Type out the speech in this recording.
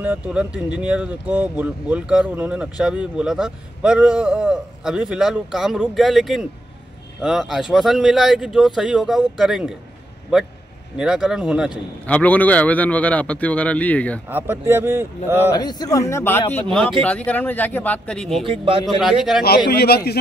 तुरंत इंजीनियर को बोलकर उन्होंने नक्शा भी बोला था, पर अभी फिलहाल वो काम रुक गया, लेकिन आश्वासन मिला है कि जो सही होगा वो करेंगे, बट निराकरण होना चाहिए। आप लोगों ने कोई आवेदन वगैरह, आपत्ति वगैरह ली है क्या? आपत्ति अभी सिर्फ हमने बात ही प्राधिकरण में जाके बात करी थी, मौखिक बात तो प्राधिकरण आपको ये बात किसने?